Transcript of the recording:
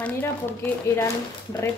Manera porque eran re